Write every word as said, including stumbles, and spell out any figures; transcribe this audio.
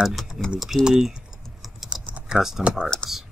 M E P custom parts.